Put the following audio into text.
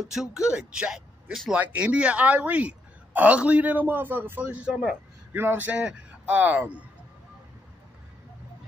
Too good, Jack. It's like India Irie. Ugly than a motherfucker. Fuck is you talking about? You know what I'm saying?